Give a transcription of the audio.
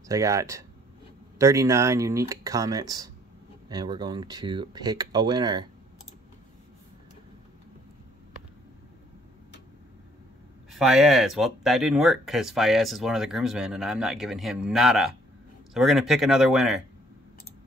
So I got 39 unique comments, and we're going to pick a winner. Fayez. Well, that didn't work because Fayez is one of the groomsmen, and I'm not giving him nada. So we're going to pick another winner.